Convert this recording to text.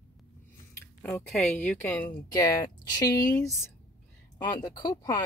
Okay, you can get cheese on the coupon.